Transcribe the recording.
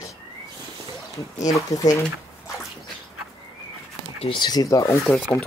Om eerlijk te zijn. Dus je ziet dat onkruid komt.